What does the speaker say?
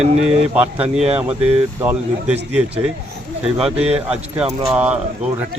বার্তা নিয়ে আমাদের দল নির্দেশ দিয়েছে, সেইভাবে আজকে আমরা গৌরহাটি